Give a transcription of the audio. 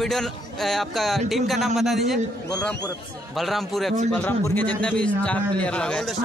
Video आपका team का नाम बता दीजिए। बलरामपुर। बलरामपुर FC। Balrampur के जितने भी स्टार प्लेयर लोग हैं।